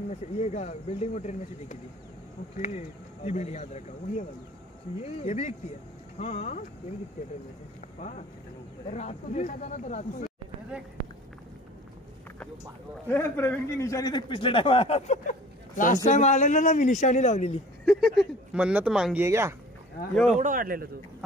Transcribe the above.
में से ये बिल्डिंग वो ट्रेन में से देखी थी। ओके, ये बिल्डिंग याद रखा, वो ये वाली। ये भी दिखती है। हाँ। ये भी दिखती है ट्रेन में से। और रात को देखा था ना, तो रात को। प्रवीण की निशानी तक पिछले टाइम आया। लास्ट टाइम आलेलो ना मी, निशाणी लावलेली। मन्नत मांगी है क्या? यो। कुठं काढलेलं तू?